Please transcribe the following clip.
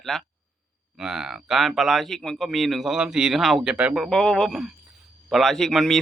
แล้ว การปาราชิกมันก็มี1 2 3 4 5 6 7 8ปาราชิกมันมี